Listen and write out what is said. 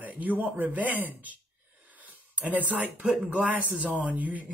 it. You want revenge. And it's like putting glasses on. You